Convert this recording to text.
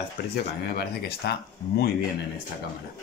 Precio que a mí me parece que está muy bien en esta cámara.